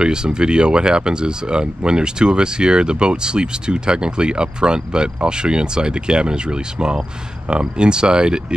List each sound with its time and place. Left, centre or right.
0.0 s speech: right